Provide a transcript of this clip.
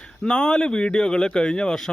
4 വീഡിയോകൾ കഴിഞ്ഞ വർഷം.